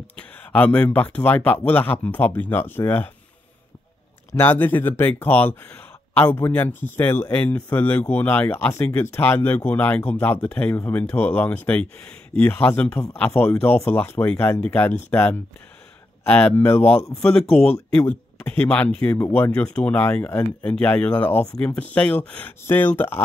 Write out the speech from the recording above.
I'm moving back to right back. Will it happen? Probably not, so yeah. Now, this is a big call. I would bring Jensen Steele in for Luke O'Nien. I think it's time Luke O'Nien comes out the team, if I'm in total honesty. He hasn't. I thought he was awful last weekend against Millwall. For the goal, it was him and Hume. It weren't just O'Nien, and yeah, he was had an awful game for Steele. Steele,